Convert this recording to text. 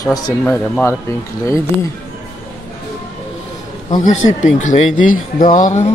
6 mere mari Pink Lady. Am găsit Pink Lady, dar